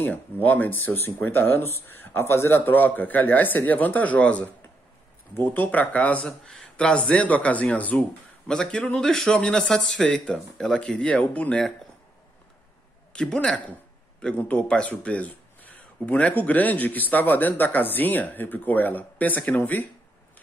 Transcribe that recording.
Um homem de seus 50 anos, a fazer a troca, que aliás seria vantajosa. Voltou para casa, trazendo a casinha azul, mas aquilo não deixou a menina satisfeita. Ela queria o boneco. Que boneco? Perguntou o pai surpreso. O boneco grande que estava dentro da casinha, replicou ela. Pensa que não vi?